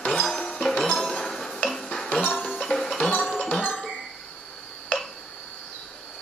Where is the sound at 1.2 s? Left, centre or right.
Centre.